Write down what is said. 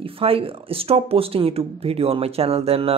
If I stop posting YouTube video on my channel, then